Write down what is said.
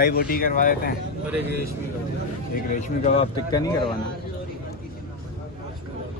भाई बोटी करवा देते हैं और एक रेशमी कबाब। एक रेशमी कबाब, टिक्का नहीं करवाना।